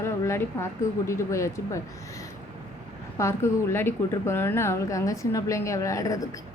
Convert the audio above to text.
உள்ளாடி பார்க்குக்கு கூட்டிகிட்டு போயாச்சு. பார்க்குக்கு உள்ளாடி கூட்டிட்டு போனோடனே அவளுக்கு அங்கே சின்ன பிள்ளைங்க விளையாடுறதுக்கு.